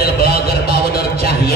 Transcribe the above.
Blogger Bawedor Cahya.